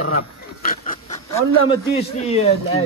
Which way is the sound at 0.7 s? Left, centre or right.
Left.